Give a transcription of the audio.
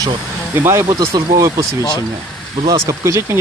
І має бути службове посвідчення. Будь ласка, покажіть мені.